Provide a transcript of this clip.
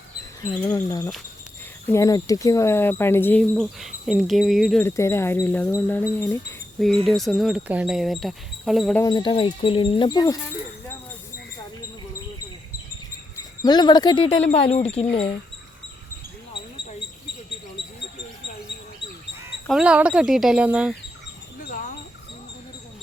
അതുകൊണ്ടാണ് ഞാൻ ഒറ്റയ്ക്ക് പണി ചെയ്യുമ്പോൾ എനിക്ക് വീഡിയോ എടുത്തു തരാൻ ആരുമില്ല. അതുകൊണ്ടാണ് ഞാൻ വീഡിയോസൊന്നും എടുക്കാണ്ടായത് കേട്ടോ. അവൾ ഇവിടെ വന്നിട്ടാ വൈക്കോൽ ഉന്നപ്പോൾ ഇവൾ ഇവിടെ കെട്ടിയിട്ടാലും പാല് കുടിക്കില്ലേ? അവൾ അവിടെ കെട്ടിയിട്ടല്ലോ എന്നാ.